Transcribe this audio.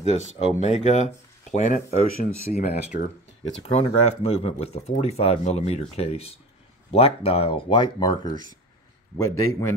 This Omega Planet Ocean Seamaster. It's a chronograph movement with the 45 millimeter case, black dial, white markers, wet date when.